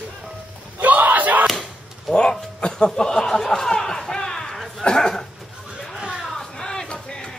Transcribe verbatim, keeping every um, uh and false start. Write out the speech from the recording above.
お。